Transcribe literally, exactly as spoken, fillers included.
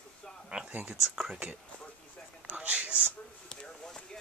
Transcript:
I think it's a cricket. Oh, jeez.